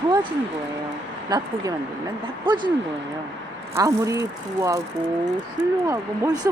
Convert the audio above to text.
좋아지는 거예요. 나쁘게 만들면 나빠지는 거예요. 아무리 부하고 훌륭하고 멋있어.